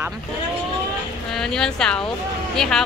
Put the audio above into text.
วันนี้วันเสาร์นี่ครับ